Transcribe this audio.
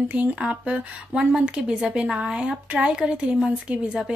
Thing, आप 1 month के visa पे ना आए, आप ट्राई करें 3 मंथ्स के वीज़ा पे।